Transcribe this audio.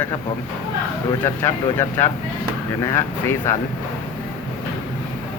ครับผม ดูชัดๆดูชัดๆเห็นไหมฮะสีสัน